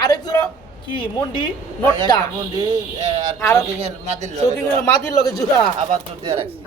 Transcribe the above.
আরেক জোড়া কি মন্ডি নটটা? মন্ডি আর আর শোকিং এর মাদির লগে। শৌখিনের মাদির লগে জোড়া। আবার দুধ দিয়ে রাখছি।